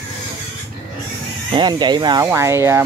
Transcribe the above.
Những anh chị mà ở ngoài.